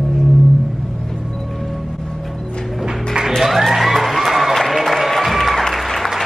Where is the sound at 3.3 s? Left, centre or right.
Centre.